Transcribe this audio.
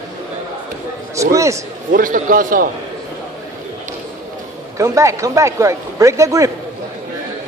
Squeeze. Purista kasaan. Come back, Greg. Break the grip.